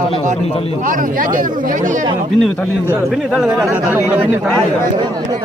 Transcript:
பின்னுக்கு தள்ளி.